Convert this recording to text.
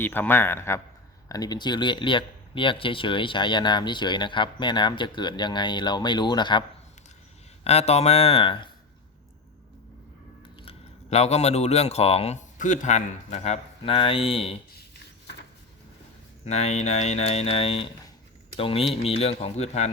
พม่านะครับ อันนี้เป็นชื่อเรียกเฉยๆฉายานามเฉยๆนะครับ แม่น้ำจะเกิดยังไงเราไม่รู้นะครับ ต่อมา เราก็มาดูเรื่องของพืชพันธุ์นะครับ ใน ตรงนี้มีเรื่องของพืชพันธุ์